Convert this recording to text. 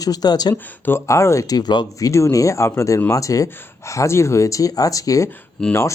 সুস্থ আছেন। তো আরও একটি ভ্লগ ভিডিও নিয়ে আপনাদের মাঝে হাজির হয়েছি। আজকে।